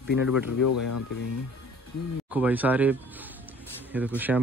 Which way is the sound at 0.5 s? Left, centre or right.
Left.